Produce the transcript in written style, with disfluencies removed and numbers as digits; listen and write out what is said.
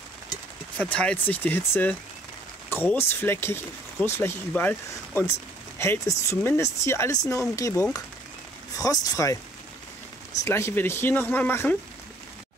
Verteilt sich die Hitze großflächig überall und hält es zumindest hier alles in der Umgebung frostfrei. Das gleiche werde ich hier nochmal machen.